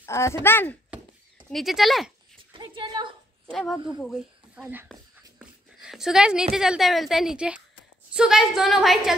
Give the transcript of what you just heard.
सिद्धांत नीचे चले? चलो चले, बहुत धूप हो गई, आजा। सो गाइस नीचे चलते हैं, मिलते हैं नीचे। सो गाइस दोनों भाई चल।